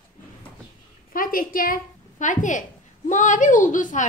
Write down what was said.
Fatih gəl. Fatih, mavi ulduz hardadır?